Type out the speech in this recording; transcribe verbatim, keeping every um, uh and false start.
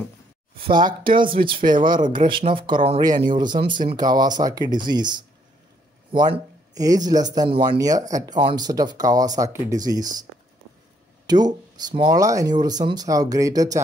Factors which favor regression of coronary aneurysms in Kawasaki disease. one. Age less than one year at onset of Kawasaki disease. two. Smaller aneurysms have greater chance.